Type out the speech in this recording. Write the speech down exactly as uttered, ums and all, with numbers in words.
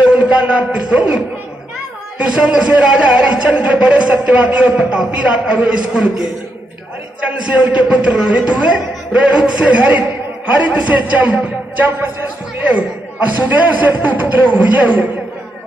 उनका नाम त्रिसुंग। त्रिसुंग से राजा हरिश्चंद्र जो बड़े सत्यवादी और प्रतापी राजा हुए स्कूल के। हरिश्चंद्र से उनके पुत्र रोहित हुए, रोहित से हरित, हरित से चंप, चंप से सुदेव और सुदेव से पुत्र विजय हुए।